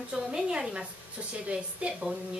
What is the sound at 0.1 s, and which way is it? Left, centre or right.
A woman's voice, centre.